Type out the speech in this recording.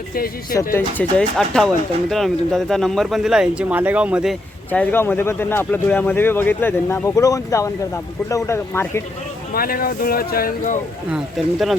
87 46 58. तर मित्रांनो, मी तुमचा त्याचा नंबर पण दिला. यांची मालेगावमध्ये, चाळीसगावमध्ये पण त्यांना आपल्या धुळ्यामध्ये बी बघितलं त्यांना. कुठं कोणती दावण करता आपण? कुठलं कुठं मार्केट? मालेगाव, धुळा, चाळीसगाव. हां, तर मित्रांनो.